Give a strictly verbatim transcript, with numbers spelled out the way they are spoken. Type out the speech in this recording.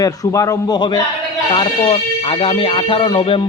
শুভারম্ভ হবে। তারপর আগামী আঠারো নভেম্বর।